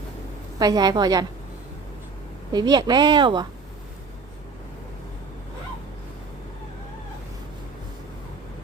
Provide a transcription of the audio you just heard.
ไปใช้พอจัน ไปเวียกแล้วบ่